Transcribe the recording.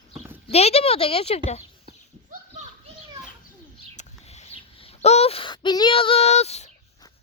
Değdi mi o da gerçekten? Of, biliyoruz.